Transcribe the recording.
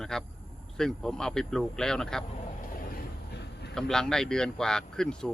นะครับ ซึ่งผมเอาไปปลูกแล้วนะครับ กำลังได้เดือนกว่าขึ้นสู่